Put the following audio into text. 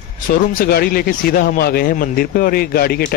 Showroom से गाड़ी लेके सीधा हम आ गए हैं मंदिर पे और एक गाड़ी के।